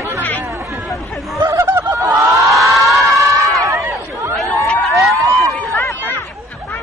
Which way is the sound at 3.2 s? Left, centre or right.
Right.